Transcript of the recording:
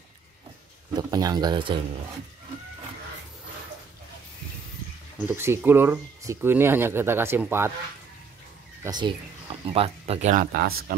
Untuk penyangga saja ini. Untuk siku lur, siku ini hanya kita kasih 4, kasih 4 bagian atas.